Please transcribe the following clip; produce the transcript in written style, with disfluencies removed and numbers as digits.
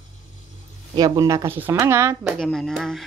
Ya, Bunda kasih semangat bagaimana.